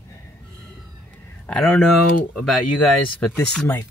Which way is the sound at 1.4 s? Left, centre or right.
Centre.